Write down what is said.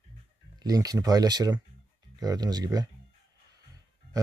Linkini paylaşırım. Gördüğünüz gibi.